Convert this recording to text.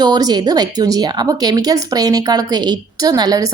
Store ചെയ്ത് വയ്ക്കുകയും ചെയ്യാം. അപ്പോൾ കെമിക്കൽ സ്പ്രേനേക്കാളൊക്കെ ഏറ്റവും നല്ലൊരു